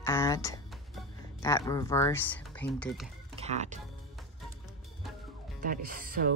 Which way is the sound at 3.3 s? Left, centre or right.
Centre.